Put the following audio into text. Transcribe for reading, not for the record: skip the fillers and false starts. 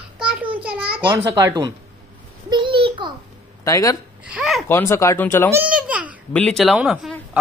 Cartoon चला। कौन सा कार्टून? बिल्ली को। टाइगर? हाँ। कौन सा कार्टून चलाऊं? बिल्ली चलाऊं ना? हाँ।